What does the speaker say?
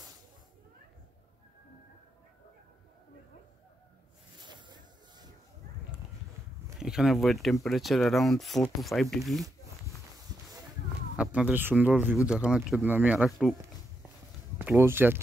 এখানে wet temperature around 4 to 5 degree. আপনাদের সুন্দর ভিউ দেখানোর জন্য আমি আর একটু ক্লোজ যাচ্ছি।